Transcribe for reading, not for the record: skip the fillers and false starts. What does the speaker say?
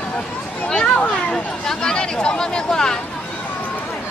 杨哥，那你从后面过来。